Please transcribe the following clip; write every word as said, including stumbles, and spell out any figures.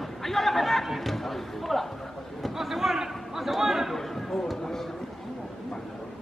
Ahí va la. Pase bueno, pase bueno.